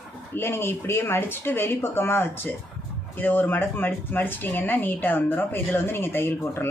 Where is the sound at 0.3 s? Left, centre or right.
Left.